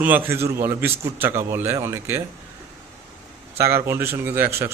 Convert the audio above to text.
খেজুর বলে, বিস্কুট চাকা বলে অনেকে। চাকার কন্ডিশন কিন্তু 100 100।